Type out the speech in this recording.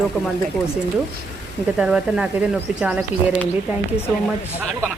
ఒక మందు పోసిండ్రు. ఇంకా తర్వాత నాకైతే నొప్పి చాలా క్లియర్ అయింది. Thank you so much.